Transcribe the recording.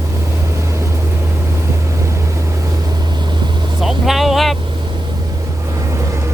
สองเพลาครับ